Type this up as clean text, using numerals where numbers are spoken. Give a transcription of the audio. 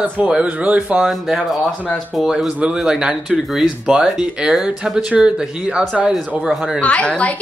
The pool, it was really fun. They have an awesome ass pool. It was literally like 92 degrees, but the air temperature, the heat outside is over 110. I like